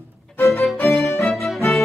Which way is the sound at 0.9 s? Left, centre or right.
Centre.